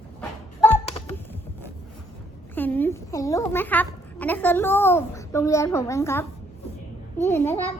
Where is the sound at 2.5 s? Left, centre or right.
Centre.